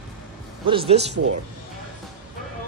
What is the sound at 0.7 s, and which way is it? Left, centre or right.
Speech, centre.